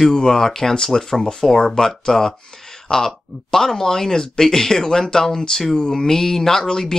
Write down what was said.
cancel it from before, but bottom line is it went down to me not really being